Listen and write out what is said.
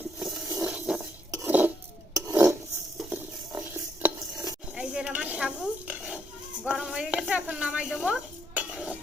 এই যে আমার সাগু গরম হয়ে গেছে, এখন নামাই দেবো।